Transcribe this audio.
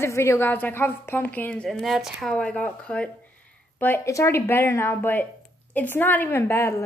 The video, guys, I carved pumpkins, and that's how I got cut. But it's already better now, but it's not even bad.